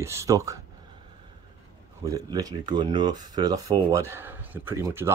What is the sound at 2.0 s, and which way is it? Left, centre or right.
Speech, centre.